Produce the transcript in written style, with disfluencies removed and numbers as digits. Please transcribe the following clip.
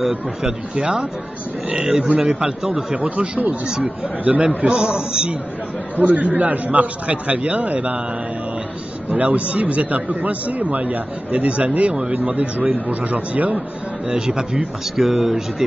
Pour faire du théâtre, et vous n'avez pas le temps de faire autre chose. De même que si pour le doublage marche très très bien, et ben là aussi vous êtes un peu coincé. Moi, il y a des années, on m'avait demandé de jouer le bourgeois gentilhomme, j'ai pas pu parce que j'étais